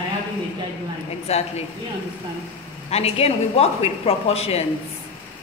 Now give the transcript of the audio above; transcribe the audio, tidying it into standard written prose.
Having a guideline. Exactly. You understand? And again, we work with proportions.